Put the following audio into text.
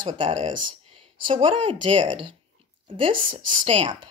What that is. So what I did, this stamp,